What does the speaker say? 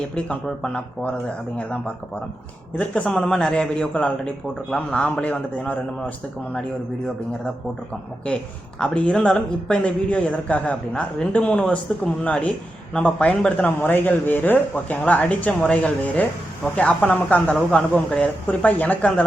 எப்படி கண்ட்ரோல் பண்ண போகிறது அப்படிங்கிறதான் பார்க்க போகிறோம். இதற்கு சம்மந்தமாக நிறைய வீடியோக்கள் ஆல்ரெடி போட்டிருக்கலாம். நாமளே வந்து பார்த்திங்கன்னா 2-3 வருஷத்துக்கு முன்னாடி ஒரு வீடியோ அப்படிங்கிறத போட்டிருக்கோம். ஓகே, அப்படி இருந்தாலும் இப்போ இந்த வீடியோ எதற்காக அப்படின்னா, 2-3 வருஷத்துக்கு முன்னாடி நம்ம பயன்படுத்தின முறைகள் வேறு, ஓகேங்களா, அடித்த முறைகள் வேறு. ஓகே, அப்போ நமக்கு அந்த அளவுக்கு அனுபவம் கிடையாது. குறிப்பாக எனக்கு அந்த